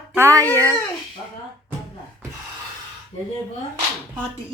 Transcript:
Hayır. Bak ha, abla. Gelir var mı? Hadi.